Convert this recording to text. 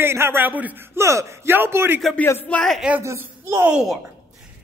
Creating high round booties. Look, your booty could be as flat as this floor.